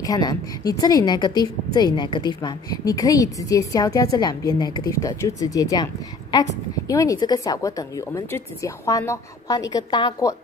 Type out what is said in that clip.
你看啊，你这里 negative，这里 negative 嘛，你可以直接消掉这两边 negative 的，就直接这样 x，因为你这个小过等于，我们就直接换哦，换一个大过。